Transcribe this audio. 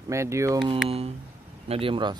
Medium roast.